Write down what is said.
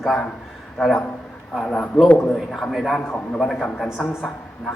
กลางระดับโลกเลยนะครับในด้านของนวัตกรรมการสร้างสรรค์นะ